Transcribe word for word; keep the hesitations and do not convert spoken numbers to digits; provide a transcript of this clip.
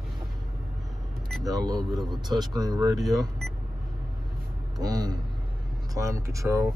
Got a little bit of a touchscreen radio. Boom. Climate control.